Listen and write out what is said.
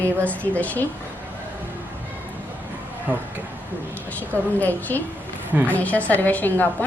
व्यवस्थित अशी. ओके. अशी करून घ्यायची. आणि अशा सर्व शेंगा आपण.